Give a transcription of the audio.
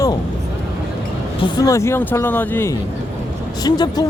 부스나 휘황찬란하지. 신제품.